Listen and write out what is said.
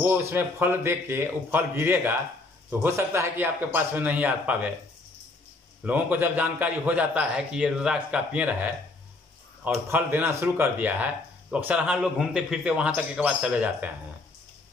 वो उसमें फल देख के वो फल गिरेगा तो हो सकता है कि आपके पास में नहीं आ पावे। लोगों को जब जानकारी हो जाता है कि ये रुद्राक्ष का पेड़ है और फल देना शुरू कर दिया है, तो अक्सर हाँ लोग घूमते फिरते वहाँ तक एक बार चले जाते हैं।